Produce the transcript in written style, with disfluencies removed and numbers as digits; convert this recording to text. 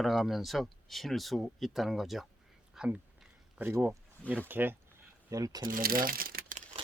가면서 신을 수 있다는 거죠. 그리고 이렇게 10켤레가.